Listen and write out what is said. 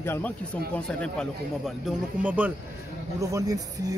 Également qui sont concernés par le Khouma Bal. Donc le Khouma Bal, pour revenir sur